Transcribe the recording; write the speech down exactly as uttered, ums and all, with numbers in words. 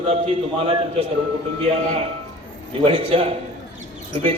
प्रतापजी, तुम्हाला, तुमच्या सर्व कुटुंबियांना दिवाळीच्या शुभेच्छा.